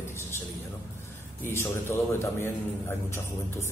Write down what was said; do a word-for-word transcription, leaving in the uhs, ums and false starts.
Betis en Sevilla, ¿no? Y sobre todo que también hay mucha juventud.